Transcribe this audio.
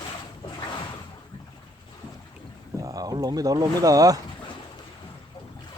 자, 올라옵니다, 올라옵니다.